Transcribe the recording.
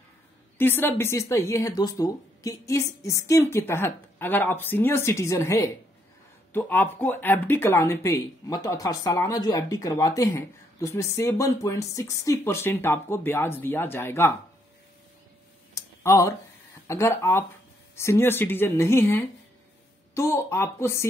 तीसरा विशेषता यह है दोस्तों कि इस स्कीम के तहत अगर आप सीनियर सिटीजन है तो आपको एफडी कराने पे, मतलब अर्थात सालाना जो एफडी करवाते हैं तो उसमें 7.60% आपको ब्याज दिया जाएगा। और अगर आप सीनियर सिटीजन नहीं हैं तो आपको।